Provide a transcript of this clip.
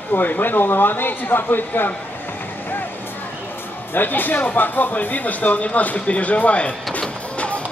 Ой, manual на one eighty попытка. Давайте еще ему похлопаем, видно, что он немножко переживает.